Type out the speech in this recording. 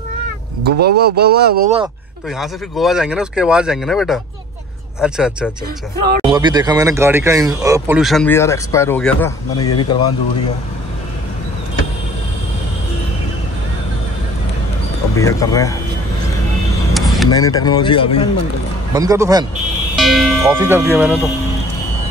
गोवा गोवा गोवा, तो यहाँ से फिर गोवा जाएंगे ना, उसके बाद जाएंगे ना बेटा। अच्छा अच्छा अच्छा अच्छा। वो अभी देखा मैंने गाड़ी का पोल्यूशन भी यार एक्सपायर हो गया था, मैंने ये भी करवाना जरूरी है। अब भैया कर रहे हैं, नई नई टेक्नोलॉजी आ गई। बंद कर दो फैन, ऑफ ही कर दिया मैंने तो।